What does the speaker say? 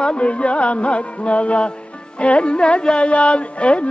Yanaklara, ellere yar.